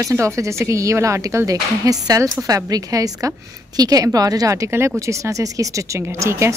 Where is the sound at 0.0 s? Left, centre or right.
Right.